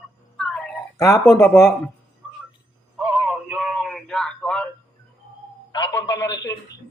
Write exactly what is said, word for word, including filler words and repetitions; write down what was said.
Kahapon pa po. Oo, yung kuhan. Kahapon pa na-receive.